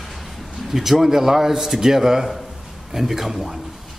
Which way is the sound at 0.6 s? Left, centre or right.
Centre.